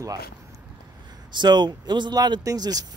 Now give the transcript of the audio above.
Lot. So it was a lot of things that's